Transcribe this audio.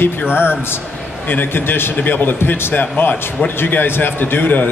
Keep your arms in a condition to be able to pitch that much. What did you guys have to do to